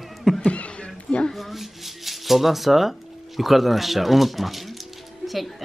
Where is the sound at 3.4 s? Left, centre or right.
Centre.